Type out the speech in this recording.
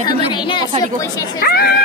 पछाडिको।